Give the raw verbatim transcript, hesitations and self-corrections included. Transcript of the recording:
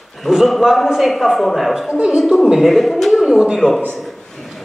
बुजुर्गवार में से एक का फोन आया, उसने कहा ये तुम मिले हुए तो नहीं हो यहूदी लॉबी से?